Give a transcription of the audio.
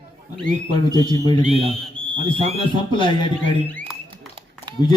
आणि एक पॉईंट होतोय चिन्मय ढगलेला आणि सामना संपलाय या ठिकाणी. विजय.